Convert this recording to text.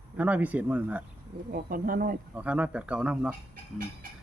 ฮานอยพิเศษมื้อนั่นน่ะ ออกคนฮานอย ออกฮานอย 89 นำเนาะ